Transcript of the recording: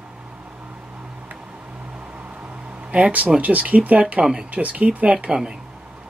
Excellent. Just keep that coming. Just keep that coming.